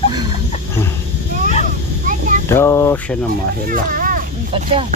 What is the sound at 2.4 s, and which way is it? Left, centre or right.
Speech, centre.